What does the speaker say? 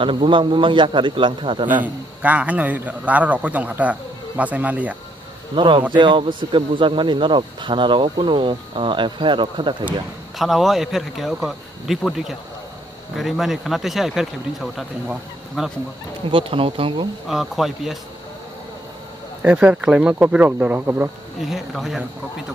Mane bumang bumang yakarwi kwlang thangkha ta na? Kang haino aro rokoi tongkha ta, bachai maliya. Norok je obo swk khe bujakmani norok thana rogo kunu FIR rok kha da khaikha? Thana o FIR khaikha, oko report rikha. Gari mani khana teisa FIR khaibrini sao ta tei. Phungo. Phungana phungo. Bo thana o thang bo? Khowai PS. FIR khlaima copy rok da rohorkha bro? Ehe, rohorya. Copy to.